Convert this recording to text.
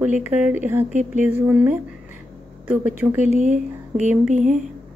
को लेकर यहाँ के प्ले जोन में, तो बच्चों के लिए गेम भी हैं।